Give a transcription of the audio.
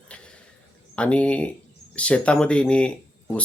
आणि शेतामध्ये हिने.